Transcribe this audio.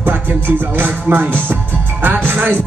Black MCs are like mice. Act nice.